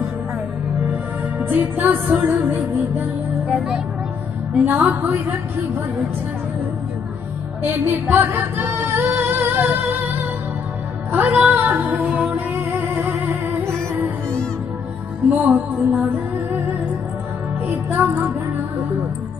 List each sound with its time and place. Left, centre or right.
1.4 s music: right
3.4 s speech: centre
4.6 s music: right
7.6 s music: right
8.4 s a sound: right
11.1 s music: right
13.7 s music: right
15.2 s music: right
17.6 s music: right